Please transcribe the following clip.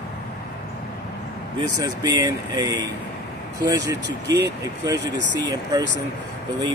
This has been a pleasure to get, a pleasure to see in person. Believe